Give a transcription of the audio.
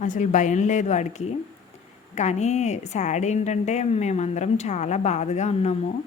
అసలు భయం లేదు వాడికి. కానీ సాడ్ ఏంటంటే మేమందరం చాలా బాధగా ఉన్నాము.